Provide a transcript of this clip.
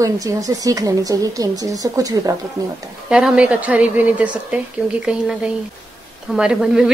इन चीज़ों से सीख लेनी चाहिए कि इन चीज़ों से कुछ भी प्रॉफिट नहीं होता है। यार हम एक अच्छा रिव्यू नहीं दे सकते क्योंकि कहीं ना कहीं हमारे मन में भी।